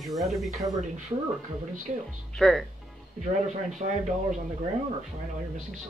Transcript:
Would you rather be covered in fur or covered in scales? Fur. Would you rather find $5 on the ground or find all your missing socks?